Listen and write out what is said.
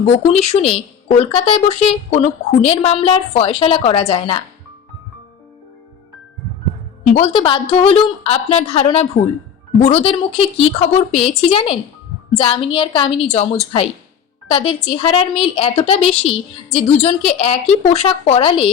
বকুনি শুনে কলকাতায় বসে কোনো খুনের মামলার ফয়সালা করা যায় না। বলতে বাধ্য হলুম, আপনার ধারণা ভুল। বুড়োদের মুখে কি খবর পেয়েছি জানেন? যামিনী আর কামিনী যমজ ভাই। তাদের চেহারার মিল এতটা বেশি যে দুজনকে একই পোশাক পরালে।